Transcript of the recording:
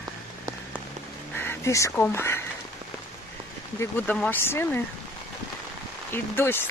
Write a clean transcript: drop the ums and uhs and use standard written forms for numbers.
Пешком бегу до машины. И дождь.